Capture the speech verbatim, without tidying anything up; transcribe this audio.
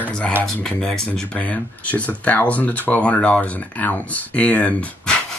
Because I have some connects in Japan. Shit's a thousand to twelve hundred dollars an ounce, and.